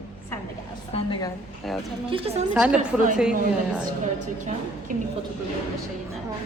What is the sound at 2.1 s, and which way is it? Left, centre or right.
Speech, centre.